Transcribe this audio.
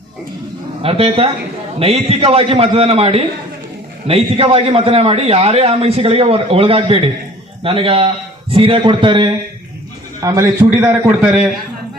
ಅರ್ಥ ಆಯ್ತಾ? ನೈತಿಕವಾಗಿ ಮತದಾನ ಮಾಡಿ, ನೈತಿಕವಾಗಿ ಮತದಾನ ಮಾಡಿ. ಯಾರೇ ಆಮಿಷಗಳಿಗೆ ಒಳಗಾಗಬೇಡಿ. ನನಗ ಸೀರೆ ಕೊಡ್ತಾರೆ, ಆಮೇಲೆ ಚೂಡಿದಾರ ಕೊಡ್ತಾರೆ.